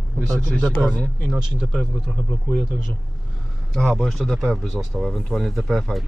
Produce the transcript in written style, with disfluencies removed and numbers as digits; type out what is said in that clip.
No tak, DPF, 230 koni. Inaczej DPF go trochę blokuje, także. Aha, bo jeszcze DPF by został, ewentualnie DPF-a.